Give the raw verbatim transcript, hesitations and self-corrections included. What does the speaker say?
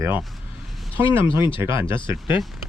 성인 남성인 제가 앉았을 때.